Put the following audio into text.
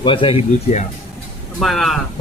我使翕你食。毋係啦。